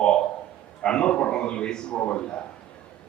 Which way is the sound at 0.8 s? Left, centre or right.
Centre.